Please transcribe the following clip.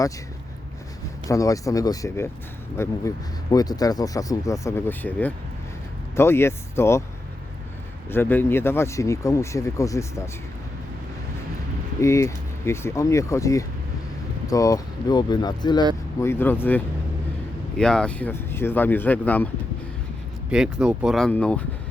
Szanować samego siebie. Bo ja mówię tu teraz o szacunku dla samego siebie. To jest to, żeby nie dawać się nikomu się wykorzystać. I jeśli o mnie chodzi, to byłoby na tyle, moi drodzy. Ja się z wami żegnam piękną poranną.